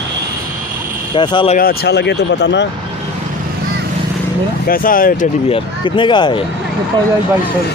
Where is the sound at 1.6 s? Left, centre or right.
Left.